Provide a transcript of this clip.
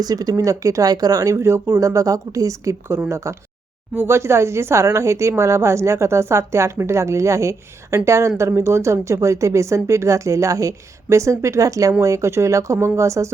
Recipe तुम्ही नक्की try करा आणि व्हिडिओ पूर्ण बघा, कुठेही स्किप करू नका. मुगाची डाळीचे जे सारण आहे ते मला भाजण्याकरता 7 ते 8 मिनिटे लागलेले आहे आणि त्यानंतर मी 2 चमचे भर इथे बेसन पीठ घातलेलं आहे. बेसन पीठ घातल्यामुळे कचोरीला खमंग असा.